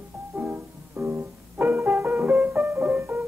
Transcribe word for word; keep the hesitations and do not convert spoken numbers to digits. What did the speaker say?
(no speech)